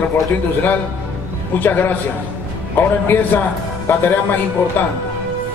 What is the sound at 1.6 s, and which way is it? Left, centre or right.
Speech, left.